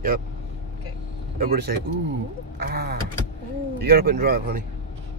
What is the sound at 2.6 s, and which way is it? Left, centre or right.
Vehicle, right.